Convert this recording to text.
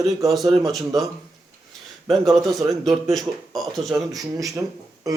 Galatasaray maçında ben Galatasaray'ın 4-5 gol atacağını düşünmüştüm.